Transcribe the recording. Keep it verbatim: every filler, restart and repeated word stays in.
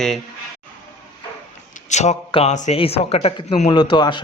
ছক্কা আছে। এই ছক্কাটা কিন্তু মূলত আসলে।